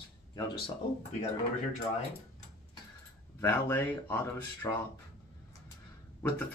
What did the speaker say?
Y'all just saw, oh, we got it over here drying. Valet Autostrop with the